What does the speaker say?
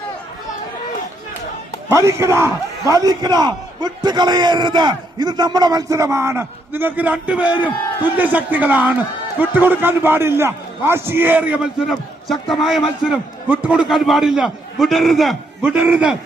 വലിക്കടാ, വലിക്കടാ, വിട്ടുകളയരുത്. ഇത് നമ്മുടെ മത്സരമാണ്. നിങ്ങൾക്ക് രണ്ടുപേരും തുല്യശക്തികളാണ്. വിട്ടുകൊടുക്കാൻ പാടില്ല. വാശിയേറിയ മത്സരം, ശക്തമായ മത്സരം, വിട്ടുകൊടുക്കാൻ പാടില്ല. വിടരുത്, വിടരുത്.